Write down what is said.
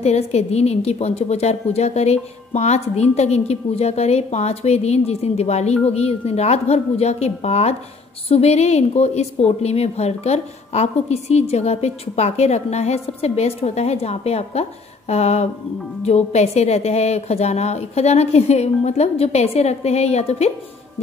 धनतेरस के दिन इनकी पंचोपचार पूजा करें, 5 दिन तक इनकी पूजा करें। 5वें दिन जिस दिन दिवाली होगी उस दिन रात भर पूजा के बाद सुबेरे इनको इस पोटली में भरकर आपको किसी जगह पे छुपा के रखना है। सबसे बेस्ट होता है जहाँ पे आपका जो पैसे रहते हैं, खजाना के मतलब जो पैसे रखते हैं, या तो फिर।